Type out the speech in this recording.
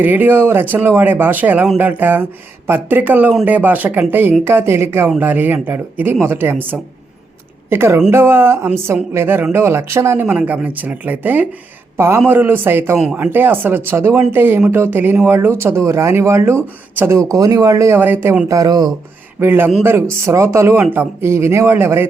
Radio రచనలో వాడే భాష ఎలా ఉండాలట? పత్రికల్లో ఉండే భాష కంటే ఇంకా తేలిగ్గా ఉండాలి అంటాడు. ఇది మొదటి అంశం. ఇక రెండవ అంశం లేదా రెండవ లక్షణాన్ని మనం గమనించినట్లయితే పామరులు సైతం, అంటే అసలు చదువు అంటే ఏమిటో తెలియని వాళ్ళు, చదువు రాని వాళ్ళు, చదువుకోని వాళ్ళు ఎవరైతే ఉంటారో వీళ్ళందరూ శ్రోతలు అంటాం. ఈ వినేవాళ్ళు ఎవరైతే